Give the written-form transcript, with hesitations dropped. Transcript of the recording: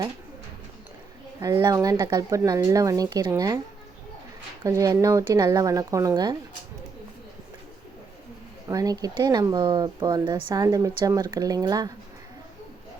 நல்லா வெங்காயம் தக்காளி போட்டு நல்லா வணக்கிடுங்க. கொஞ்சம் எண்ணெய் ஊற்றி நல்லா வணக்கணுங்க. வணக்கிட்டு நம்ம இப்போ அந்த சாந்து மிச்சம் இருக்குது இல்லைங்களா?